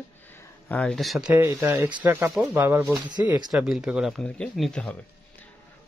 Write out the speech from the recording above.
আর এটার সাথে এটা এক্সট্রা কাপড়, বারবার বলতেছি extra bill pay করে আপনাদেরকে নিতে হবে।